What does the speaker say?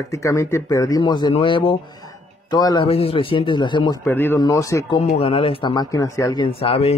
Prácticamente perdimos de nuevo. Todas las veces recientes las hemos perdido. No sé cómo ganar a esta máquina, si alguien sabe.